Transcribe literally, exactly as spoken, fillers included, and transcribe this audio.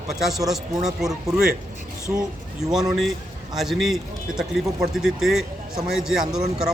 પચાસ વર્ષ પૂર્ણ પૂર્વે શું યુવાનોની આજની જે તકલીફો પડતી હતી તે સમયે જે આંદોલન કરવા.